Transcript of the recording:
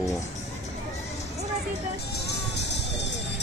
Mura dito.